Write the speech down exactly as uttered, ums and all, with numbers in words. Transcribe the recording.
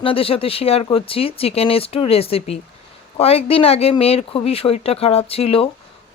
আপনাদের সাথে শেয়ার করছি chicken stew recipe. কয়েকদিন আগে মেয়ের খুবই শরীরটা খারাপ ছিল।